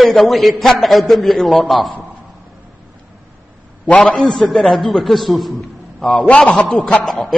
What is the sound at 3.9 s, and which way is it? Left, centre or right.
A man's voice, centre.